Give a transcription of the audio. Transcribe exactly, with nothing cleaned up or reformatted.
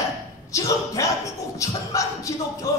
지금 대한민국 천만 기독교.